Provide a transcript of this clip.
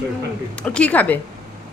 কি খাবে?